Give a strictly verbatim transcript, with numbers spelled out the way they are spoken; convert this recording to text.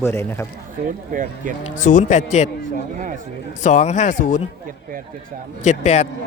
เบอร์ใดนะครับ ศูนย์แปดเจ็ด ศูนย์ แปด เจ็ด สองห้าศูนย์ สอง ห้า ศูนย์ เจ็ดแปดเจ็ดสาม เจ็ด แปด